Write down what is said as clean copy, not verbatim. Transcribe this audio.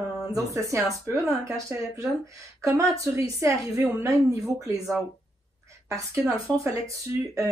Nous autres, c'était sciences pures quand j'étais plus jeune. Comment as-tu réussi à arriver au même niveau que les autres? Parce que dans le fond, il fallait que tu